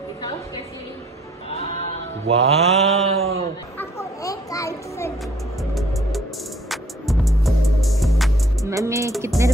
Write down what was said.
वाह। आपको एक आईफोन। मैम ये कितने?